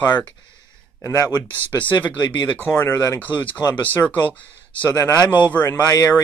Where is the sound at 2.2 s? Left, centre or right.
Left.